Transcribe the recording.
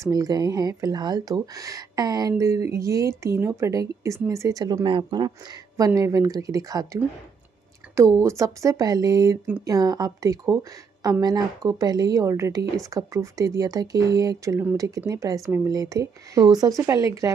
मिल गए हैं फ़िलहाल तो। एंड ये तीनों प्रोडक्ट इसमें से चलो मैं आपको ना one by one करके दिखाती हूँ। तो सबसे पहले आप देखो, अब मैंने आपको पहले ही ऑलरेडी इसका प्रूफ दे दिया था कि ये एक्चुअली मुझे कितने प्राइस में मिले थे। तो सबसे पहले ग्रैब।